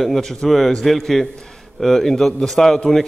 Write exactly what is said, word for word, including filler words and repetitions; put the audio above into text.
Načrtujejo izdelki in da nastajajo tu neki.